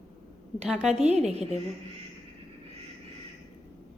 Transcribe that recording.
ঢাকা দিয়ে রেখে দেব।